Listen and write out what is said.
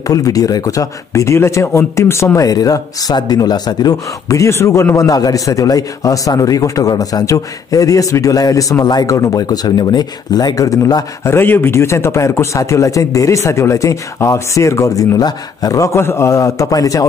Full video रहेको छ। भिडियोलाई चाहिँ अन्तिमसम्म हेरेर साथ दिनुहोला साथीहरू। भिडियो सुरु गर्नुभन्दा अगाडि साथीहरूलाई सानो रिक्वेस्ट गर्न चाहन्छु, यदि यस भिडियोलाई अहिलेसम्म लाइक गर्नुभएको छैन भने लाइक गरिदिनु होला र यो भिडियो चाहिँ तपाईहरुको साथीहरूलाई चाहिँ धेरै साथीहरूलाई चाहिँ सेयर गरिदिनु होला र तपाईले चाहिँ।